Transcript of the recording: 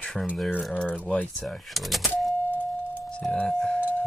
Trim there are lights actually. See that?